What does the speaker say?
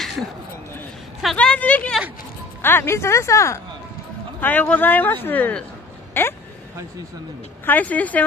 逆立ちできない。あ、みつるさん、おはようございます。え？配信して。